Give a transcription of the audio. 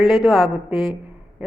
ಒಳ್ಳೆಯದು ಆಗುತ್ತೆ.